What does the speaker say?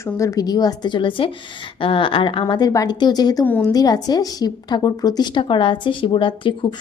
সুন্দর ভিডিও আসতে চলেছে। আর আমাদের বাড়িতেও যেহেতু মন্দির আছে, শিব ঠাকুর প্রতিষ্ঠা করা আছে, শিবরাত্রি খুব।